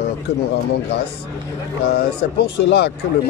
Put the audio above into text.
Que nous rendons grâce. C'est pour cela que le